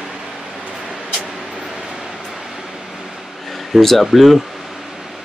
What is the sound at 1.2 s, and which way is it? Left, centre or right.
Vehicle, centre.